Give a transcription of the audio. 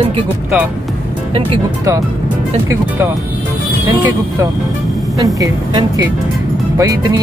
NK Gupta, NK Gupta, NK Gupta, NK Gupta, NK NK। भाई इतनी।